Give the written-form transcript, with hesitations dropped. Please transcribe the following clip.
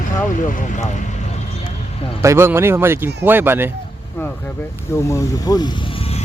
เขาเรื่องของเขา ไปเบิ่งวันนี้เพิ่นมาจะกินควายบัดนี้ เออเคยไปดูมืออยู่พุ่น.